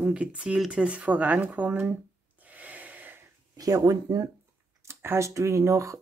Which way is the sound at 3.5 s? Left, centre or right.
Right.